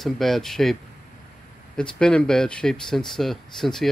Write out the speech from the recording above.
In bad shape. It's been in bad shape since the